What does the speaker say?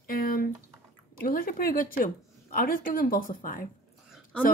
And it was actually pretty good too. I'll just give them both a 5.